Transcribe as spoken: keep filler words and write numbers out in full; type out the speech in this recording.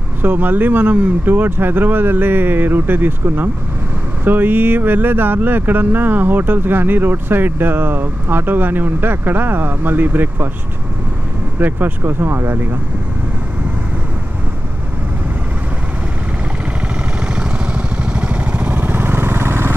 So మళ్ళీ మనం towards Hyderabad వెళ్ళే రూటే తీసుకున్నాం. సో ఈ వెళ్ళే దారిలో ఎక్కడన్నా హోటల్స్ కానీ road side auto కానీ ఉంటే అక్కడ మళ్ళీ బ్రేక్ఫాస్ట్ బ్రేక్ఫాస్ట్ కోసం ఆగాలి ఇక.